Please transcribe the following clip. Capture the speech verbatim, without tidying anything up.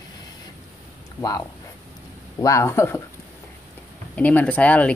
Wow. Wow. Ini menurut saya.